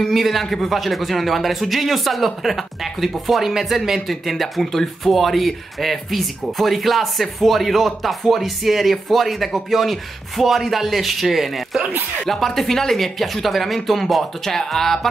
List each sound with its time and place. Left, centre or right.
0.1 s a man's voice: centre